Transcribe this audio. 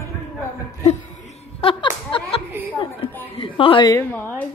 हाय माँ।